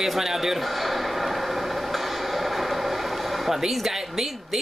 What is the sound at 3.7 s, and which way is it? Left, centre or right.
Speech, centre.